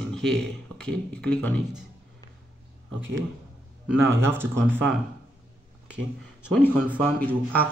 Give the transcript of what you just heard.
Here, okay, you click on it. Okay, now you have to confirm. Okay, so when you confirm, it will ask.